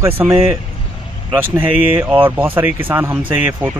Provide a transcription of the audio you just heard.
इस समय प्रश्न है ये, और बहुत सारे किसान हमसे ये फ़ोटो।